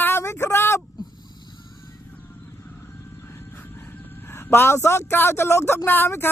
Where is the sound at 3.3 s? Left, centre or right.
Left.